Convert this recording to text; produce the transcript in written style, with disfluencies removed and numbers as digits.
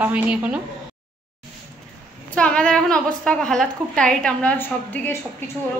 হয়নি এখনো। তো আমাদের এখন অবস্থা হালাত খুব টাইট, আমরা সব দিকে সব কিছু।